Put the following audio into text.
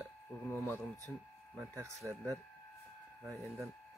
Uyğun olmadığım üçün məni təqsirlədilər və yenidən.